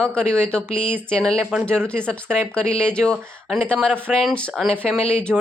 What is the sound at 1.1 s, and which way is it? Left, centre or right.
A man's voice, centre.